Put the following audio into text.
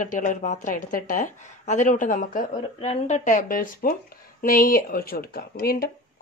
കട്ടിയുള്ള ഒരു പാത്രം എടുത്തിട്ട് അതിലോട്ട് നമുക്ക് ഒരു 2 ടേബിൾ സ്പൂൺ നെയ്യ് ഒഴിച്ചു കൊടുക്കാം. വീണ്ടും.